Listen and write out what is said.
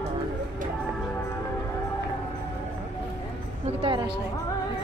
Look at that, Ashley.